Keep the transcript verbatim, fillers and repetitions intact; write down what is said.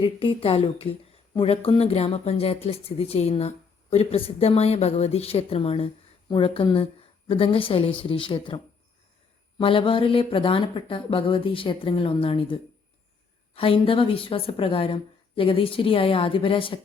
ഇരിട്ടി താലൂക്കിൽ മുഴക്കുന്ന് ഗ്രാമപഞ്ചായത്തിൽ സ്ഥിതി ചെയ്യുന്ന ഒരു പ്രസിദ്ധമായ ഭഗവതി ക്ഷേത്രമാണ് മുഴക്കുന്ന് മൃദംഗശൈലേശ്വരി ക്ഷേത്രം. മലബാറിലെ പ്രധാനപ്പെട്ട ഭഗവതി ക്ഷേത്രങ്ങളിലൊന്നാണിത്. ഹൈന്ദവ വിശ്വാസപ്രകാരം ജഗദീശ്വരിയായ ആദിപരാശക്തി.